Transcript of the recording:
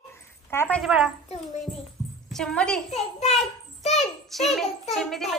काय पाहिजे बाळा? चिम्मडी. चिम्मडी. चिम्मी.